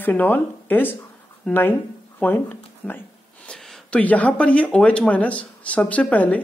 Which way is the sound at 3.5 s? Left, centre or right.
Centre.